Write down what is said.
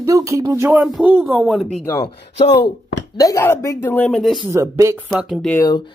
Do keep him, Jordan Poole gonna want to be gone. So they got a big dilemma. This is a big fucking deal.